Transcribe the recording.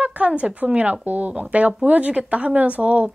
한 제품이라고 막 내가 보여주겠다 하면서.